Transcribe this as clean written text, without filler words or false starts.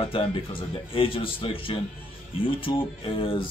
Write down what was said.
Time because of the age restriction. YouTube is.